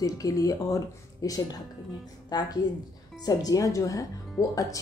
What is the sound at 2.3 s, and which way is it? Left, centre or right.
A woman's voice, left.